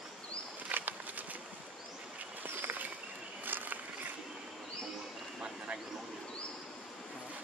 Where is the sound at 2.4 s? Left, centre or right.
Right.